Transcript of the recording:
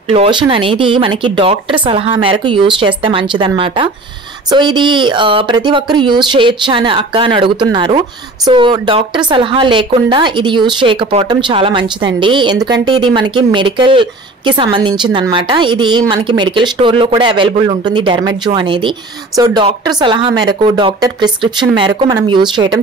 Lotion అనేది మనకి doctor సలహా మేరకు యూజ్ చేస్తే మంచిదన్నమాట. సో ఇది ప్రతి ఒక్కరు యూజ్ చేయొచ్చా అని అక్క అని అడుగుతున్నారు. సో డాక్టర్ సలహా లేకుండా ఇది యూజ్ చేయకపోవటం చాలా మంచిదండి. ఎందుకంటే ఇది మనకి మెడికల్కి సంబంధించింది అనమాట. ఇది మనకి మెడికల్ స్టోర్లో కూడా అవైలబుల్ ఉంటుంది డెర్మజో అనేది. సో డాక్టర్ సలహా మేరకు, డాక్టర్ ప్రిస్క్రిప్షన్ మేరకు మనం యూజ్ చేయటం.